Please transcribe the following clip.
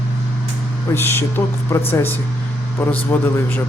Ось щиток в процесі. Порозводили вже.